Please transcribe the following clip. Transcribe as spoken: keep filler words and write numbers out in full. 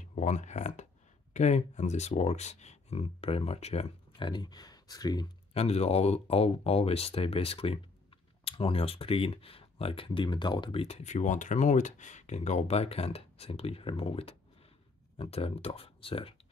one hand. Okay, and this works in pretty much uh, any screen, and it will al-, al-, always stay basically on your screen, like dimmed out a bit. If you want to remove it, you can go back and simply remove it and turn it off there.